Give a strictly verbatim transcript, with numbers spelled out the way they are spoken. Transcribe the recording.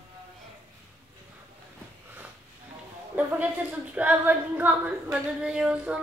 Don't forget to subscribe, like, and comment. My video is.